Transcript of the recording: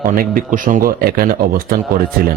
অনেক ভিক্ষু সংঘ এখানে অবস্থান করেছিলেন।